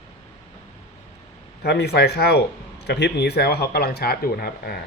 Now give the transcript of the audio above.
ถ้ามีไฟเข้ากระพริบอย่างนี้แสดงว่าเขากำลังชาร์จอยู่นะครับ